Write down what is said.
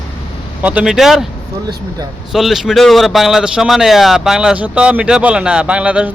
কত metre? 40 metre. 40 metre উপরে। বাংলাদেশ সমান, বাংলাদেশে তো মিটার বলে না, বাংলাদেশে।